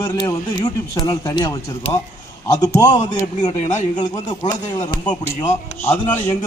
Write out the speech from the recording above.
பேர்லேயே வந்து YouTube channel தனியாக வச்சுருக்கோம். அது போக வந்து எப்படின்னு கேட்டிங்கன்னா, எங்களுக்கு வந்து குலதெய்வங்களை ரொம்ப பிடிக்கும். அதனால எங்கள்